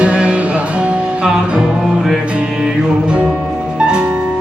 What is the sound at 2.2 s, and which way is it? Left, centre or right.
Music, centre.